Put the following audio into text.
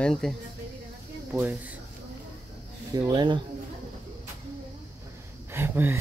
Pues, qué bueno. Pues.